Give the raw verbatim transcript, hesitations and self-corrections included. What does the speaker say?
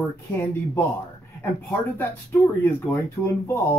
Candy bar. And part of that story is going to involve